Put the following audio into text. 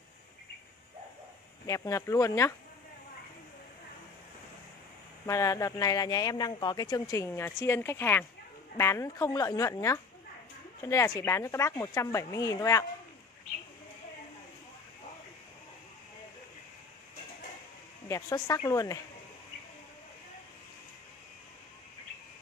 Đẹp ngật luôn nhá. Mà đợt này là nhà em đang có cái chương trình tri ân khách hàng, bán không lợi nhuận nhá. Cho nên là chỉ bán cho các bác 170.000 thôi ạ. Đẹp xuất sắc luôn này.